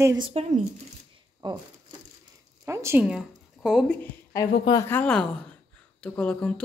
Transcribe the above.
Serviço pra mim. Ó. Prontinho, ó. Coube. Aí eu vou colocar lá, ó. Tô colocando